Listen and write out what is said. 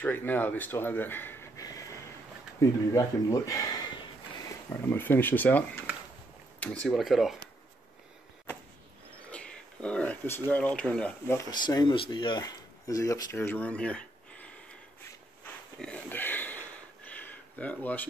Right now, they still have that need to be vacuumed look. All right, I'm going to finish this out and see what I cut off. All right, this is how it all turned out. About the same as the upstairs room here. And that wash.